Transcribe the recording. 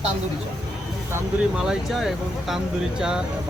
তান্দুরি চা, তান্দুরি মালাই চা এবং তান্দুরি চা।